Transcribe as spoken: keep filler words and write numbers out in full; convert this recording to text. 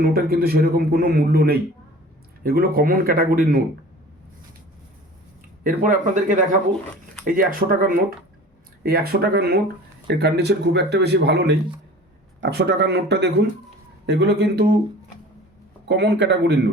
নোটের কিন্তু সেরকম কোনো মূল্য নেই, এগুলো কমন ক্যাটাগরির নোট। এরপরে আপনাদেরকে দেখাবো এই যে একশো টাকার নোট। এই একশো টাকার নোট এর কন্ডিশন খুব একটা বেশি ভালো নেই। একশো টাকার নোটটা দেখুন, এগুলো কিন্তু কমন ক্যাটাগরির নোট।